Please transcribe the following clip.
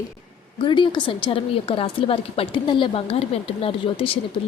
గురుడి యొక్క సంచారం ఈ యొక్క రాశుల వారికి పట్టిందల్లా బంగారం అంటున్నారు జ్యోతిష నిపుణులు.